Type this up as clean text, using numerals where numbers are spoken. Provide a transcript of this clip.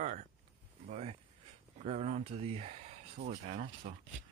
By grabbing onto the solar panel. So.